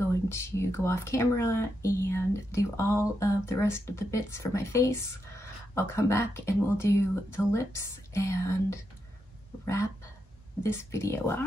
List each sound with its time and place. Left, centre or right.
0.0 s speech: centre
10.6 s speech: centre